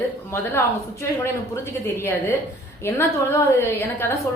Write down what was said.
முதல்ல அவங்க சுச்சுவேஷன் கூட எனக்கு புரிஞ்சுக்க தெரியாது. என்ன தோணுதோ அது எனக்கு அதான்.